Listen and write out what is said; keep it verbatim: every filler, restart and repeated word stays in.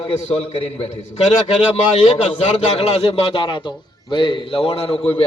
કે સોલ્વ કરીને બેઠી છું. કર્યા કર્યા માં, એક હજાર દાખલા છે માં તારા તો. ભાઈ, લવાણાનું કોઈ.